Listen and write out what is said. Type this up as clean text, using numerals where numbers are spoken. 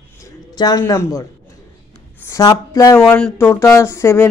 4 number, supply one total 7।